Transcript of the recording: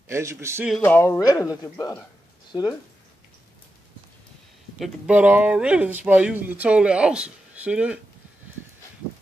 As you can see, it's already looking better. See that? Looking better already just by using the Totally Awesome. See that?